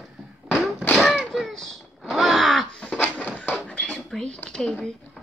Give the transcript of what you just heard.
No time for this. Ah! Just break table.